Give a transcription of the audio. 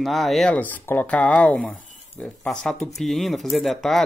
Elas, colocar alma, passar tupi ainda, fazer detalhe.